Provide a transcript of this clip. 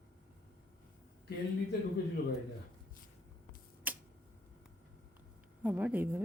তেল নিতে ঢুকেছিল গাড়িটা। আবার এইভাবে।